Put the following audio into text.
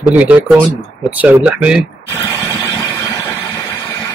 بلوا أيديكم وتساوي اللحمة.